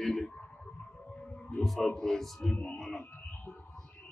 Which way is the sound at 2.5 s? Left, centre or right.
Left.